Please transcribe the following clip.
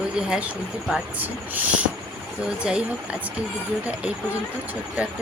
যে হ্যাঁ শুনতে পাচ্ছি। তো যাই হোক, আজকের ভিডিওটা এই পর্যন্ত। ছোট্ট একটা।